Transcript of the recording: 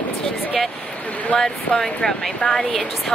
To just get the blood flowing throughout my body and just help.